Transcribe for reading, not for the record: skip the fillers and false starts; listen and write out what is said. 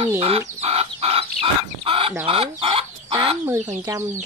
Nghiệm đổ 80%